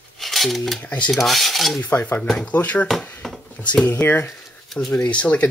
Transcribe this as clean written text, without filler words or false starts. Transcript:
The IcyDock MD559 enclosure. You can see in here, comes with a silica